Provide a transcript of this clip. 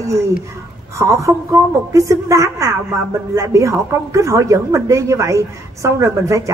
Vì họ không có một cái xứng đáng nào mà mình lại bị họ công kích, họ dẫn mình đi như vậy, xong rồi mình phải trả.